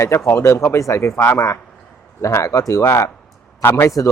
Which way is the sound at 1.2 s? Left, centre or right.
Left.